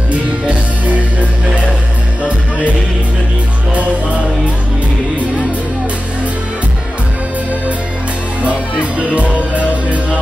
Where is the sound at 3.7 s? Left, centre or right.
Right.